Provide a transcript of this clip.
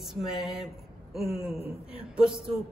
Sme